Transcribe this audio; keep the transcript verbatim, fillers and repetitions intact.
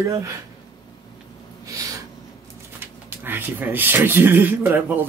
God. I keep trying to show you what I'm holding.